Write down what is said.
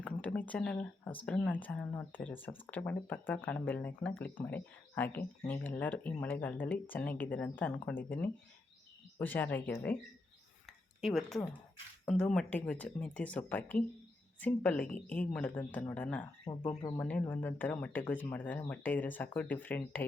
Welcome to my channel. ಹೊಸಬ್ರು ನನ್ನ channel ನೋಡ್ತೀರಿ, ಸಬ್ಸ್ಕ್ರೈಬ್ ಮಾಡಿ, ಪಕ್ಕದ ಕಾಣೋ ಬೆಲ್ ಐಕನ್ನ ಕ್ಲಿಕ್ ಮಾಡಿ. ಹಾಗೆ ನೀವೆಲ್ಲರೂ ಈ ಮಳೆಗಾಲದಲ್ಲಿ ಚೆನ್ನಾಗಿದ್ದೀರ ಅಂತ ಅಂದ್ಕೊಂಡಿದ್ದೀನಿ, ಹುಷಾರಾಗಿರ್ರಿ. ಇವತ್ತು ಒಂದು ಮೊಟ್ಟೆ ಗೊಜ್ಜು ಮೆಂತ್ಯ ಸೊಪ್ಪಾಕಿ ಸಿಂಪಲ್ಲಾಗಿ ಹೇಗೆ ಮಾಡೋದಂತ ನೋಡೋಣ. ಒಬ್ಬೊಬ್ಬರು ಮನೇಲಿ ಒಂದೊಂದು ಥರ ಮೊಟ್ಟೆ ಗೊಜ್ಜು ಮಾಡ್ತಾರೆ. ಮೊಟ್ಟೆ ಇದ್ದರೆ ಸಾಕು, ಡಿಫ್ರೆಂಟ್.